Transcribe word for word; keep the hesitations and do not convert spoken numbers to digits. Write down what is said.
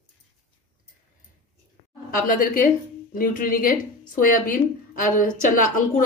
আপনাদেরকে নিউট্রিনিগেট সয়াবিন আর চানা অঙ্কুর।